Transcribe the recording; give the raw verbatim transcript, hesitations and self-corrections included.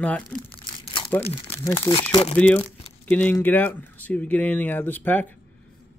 Not. But nice little short video. Get in, get out. See if we get anything out of this pack.